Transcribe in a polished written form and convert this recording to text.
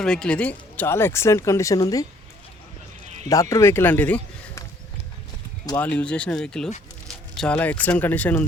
Vehicle ఇది చాలా excellent condition ఉంది. డాక్టర్ వెహికల్ అండి ఇది. వాళ్ళు యూజ్ చేసిన వెహికల్ చాలా ఎక్సలెంట్ కండిషన్ ఉంది.